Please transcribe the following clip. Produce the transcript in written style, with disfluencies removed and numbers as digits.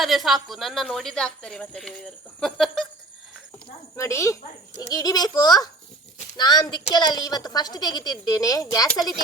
ಅದೇ ಸಾಕು, ನನ್ನ ನೋಡಿದ ಆಗ್ತಾರೆ ಮತ್ತೆ ಇವರು. ನೋಡಿ, ಈಗ ಹಿಡಿಬೇಕು. ನಾನು ದಿಕ್ಕೆಲಲ್ಲಿ ಇವತ್ತು ಫಸ್ಟ್ ತೆಗಿತಿದ್ದೇನೆ, ಗ್ಯಾಸಲ್ಲಿ.